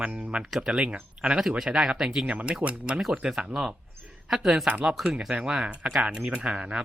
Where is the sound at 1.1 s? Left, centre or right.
Right.